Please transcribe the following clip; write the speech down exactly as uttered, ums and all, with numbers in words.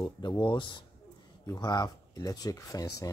The walls, you have electric fencing.